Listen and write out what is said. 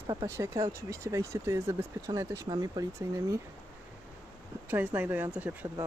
Pasieka, oczywiście wejście tu jest zabezpieczone taśmami policyjnymi. Część znajdująca się przed